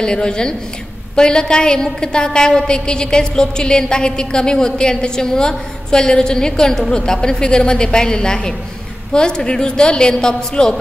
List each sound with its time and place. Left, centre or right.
0.0 s a woman's voice: centre